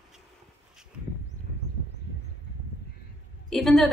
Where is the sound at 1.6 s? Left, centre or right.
Left.